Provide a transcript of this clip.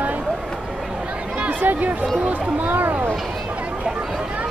You said your school's tomorrow.